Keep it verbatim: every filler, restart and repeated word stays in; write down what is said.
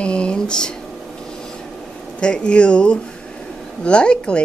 Means that you likely.